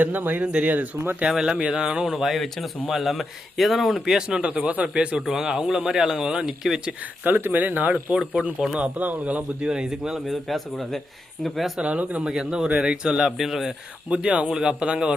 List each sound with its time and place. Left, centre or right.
0.0 s speech: right
1.3 s speech: centre
5.2 s speech: centre
7.3 s speech: right
8.1 s speech: right
8.8 s speech: right; by 10.2 s centre
10.2 s speech: centre
11.8 s speech: right
12.3 s speech: centre
13.3 s speech: centre
14.1 s speech: right